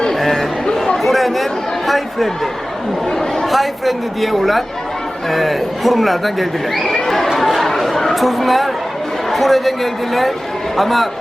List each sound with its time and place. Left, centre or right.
0.1 s a sound: centre
1.0 s chatter: centre
1.9 s speech: centre
3.1 s speech: centre
3.4 s speech: centre
7.3 s chatter: centre
7.9 s speech: centre